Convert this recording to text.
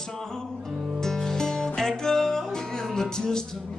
Song echo in the distance.